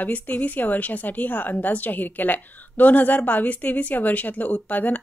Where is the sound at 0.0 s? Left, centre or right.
Left.